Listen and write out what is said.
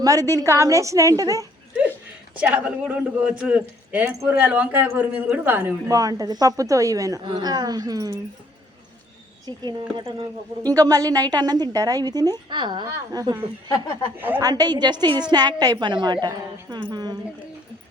మరి దీని కాంబినేషన్ ఏంటిది? చేపలు కూడా వండుకోవచ్చు, ఏం కూరగాయలు, వంకాయ కూర మీద కూడా బాగానే ఉంటుంది. బాగుంటది పప్పుతో ఈవెన్. Chicken, mutton. ఇంకా మళ్ళీ నైట్ అన్నం తింటారా ఇవి తిని? అంటే ఇది జస్ట్ ఇది స్నాక్ టైప్ అనమాట.